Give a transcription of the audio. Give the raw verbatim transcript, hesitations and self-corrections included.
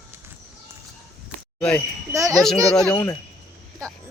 ભાઈ, દર્શન કરવા જવું ને?